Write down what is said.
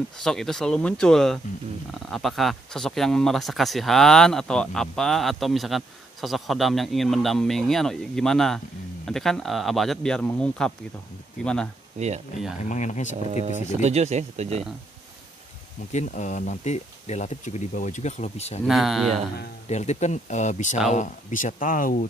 Sosok itu selalu muncul. Apakah sosok yang merasa kasihan atau apa, atau misalkan sosok khodam yang ingin mendampingi atau gimana? Nanti kan Abah Ajat biar mengungkap gitu. Gimana? Iya. Iya. Emang enaknya seperti itu sih. Setuju sih, setuju. Mungkin nanti Delatif juga dibawa juga kalau bisa. Nah, Iya. Delatif kan bisa tahu.